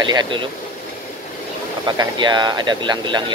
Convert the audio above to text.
Lihat dulu apakah dia ada gelang-gelang.